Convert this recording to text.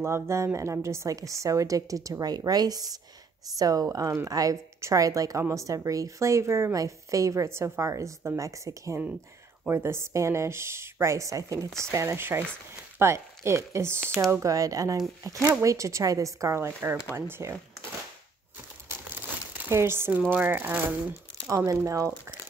Love them, and I'm just like so addicted to RiteRice. So I've tried like almost every flavor. My favorite so far is the Mexican or the Spanish rice. I think it's Spanish rice, but it is so good, and I can't wait to try this garlic herb one too. Here's some more almond milk.